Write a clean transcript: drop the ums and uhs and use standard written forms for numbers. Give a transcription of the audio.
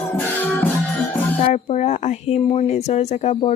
তাৰ পৰা আহি মোৰ নিজৰ জেগা।